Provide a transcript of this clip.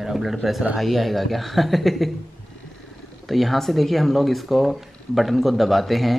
मेरा blood pressure high आएगा क्या? तो यहाँ से देखिए हम लोग इसको बटन को दबाते हैं।